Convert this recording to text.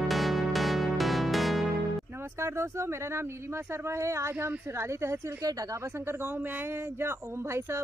नमस्कार दोस्तों, मेरा नाम नीलिमा शर्मा है। आज हम सिराली तहसील के डगावा शंकर गांव में आए हैं, जहां ओम भाई साहब।